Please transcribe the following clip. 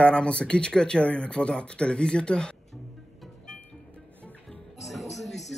Една мусакичка, че да видим какво дават по телевизията.